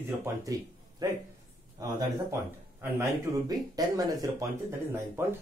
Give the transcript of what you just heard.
0.3, right? That is the point. And magnitude would be 10 minus 0.3, that is 9.